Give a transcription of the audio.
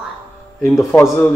In the fossil,